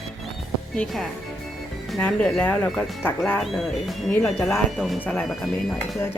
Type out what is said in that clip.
นี่ค่ะ น้ำเดือดแล้วเราก็ตักราดเลยนี้เราจะราดตรงสาหร่ายวากาเมะหน่อยเพื่อจะ